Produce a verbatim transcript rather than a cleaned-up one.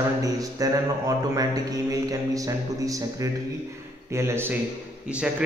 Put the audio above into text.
Days. Then an automatic email can be sent to the secretary D L S A. The secretary.